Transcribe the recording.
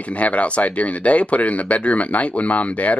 You can have it outside during the day, put it in the bedroom at night when mom and dad